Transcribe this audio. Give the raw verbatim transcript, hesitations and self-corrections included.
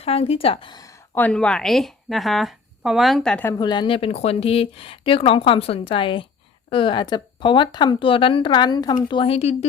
ข้างที่จะ อ่อนไหวนะคะ เพราะว่าตั้งแต่ Temperance เนี่ยเป็นคนที่เรียกร้องความสนใจ เอออาจจะเพราะว่าทำตัวรั้นๆทำตัวให้ดื